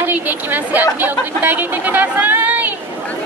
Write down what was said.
歩いていきますが、見送ってあげてください。